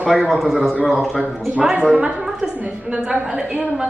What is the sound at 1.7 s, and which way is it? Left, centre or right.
A woman's voice, right.